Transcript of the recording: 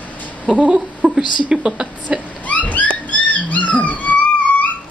Oh, she wants it.